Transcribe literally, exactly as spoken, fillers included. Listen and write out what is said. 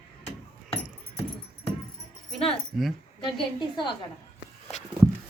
వినోద్, గంట ఇస్తావు అక్కడ.